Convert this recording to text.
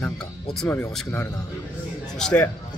なんかおつまみが欲しくなるな。そして。